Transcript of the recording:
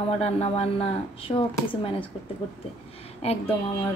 আমার রান্না বান্না সব কিছু ম্যানেজ করতে করতে একদম আমার।